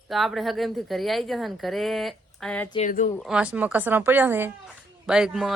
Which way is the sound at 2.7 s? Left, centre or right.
Left.